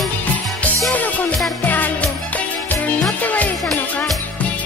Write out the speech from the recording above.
Quiero contarte algo, pero no te vayas a enojar.